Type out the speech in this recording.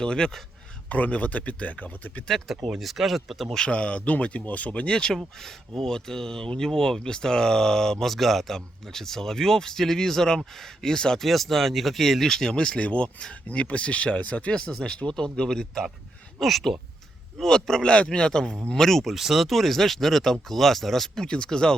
Человек, кроме Ватопитека. Ватопитек такого не скажет, потому что думать ему особо нечем. Вот, у него вместо мозга там, значит, Соловьев с телевизором, и, соответственно, никакие лишние мысли его не посещают. Соответственно, значит, вот он говорит так. Ну что, ну, отправляют меня там в Мариуполь, в санаторий, значит, наверное, там классно. Раз Путин сказал,